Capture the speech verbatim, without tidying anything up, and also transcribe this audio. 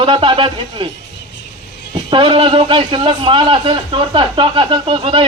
सुद्धा ताब्यात घेतली. स्टोअरला जो काही शिल्लक माल असेल, स्टोअरचा स्टॉक असेल, तो सुद्धा.